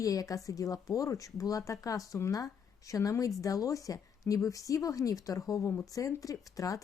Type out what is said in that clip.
Яка сиділа поруч, була така сумна, що на мить здалося, ніби всі вогні в торговому центрі втратили.